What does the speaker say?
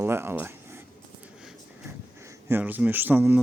Але. Я розумію, що станом на